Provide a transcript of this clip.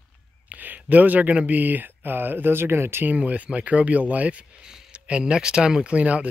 Those are going to be, those are going to team with microbial life. And next time we clean out the